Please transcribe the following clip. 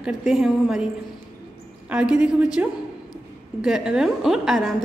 करते हैं वो हमारी। आगे देखो बच्चों, गर्म और आरामदायक।